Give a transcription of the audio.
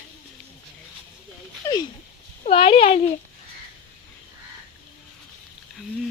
Vadi Alia.